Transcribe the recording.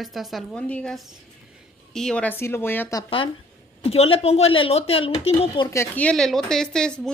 Estas albóndigas. Y ahora sí lo voy a tapar. Yo le pongo el elote al último porque aquí el elote este es muy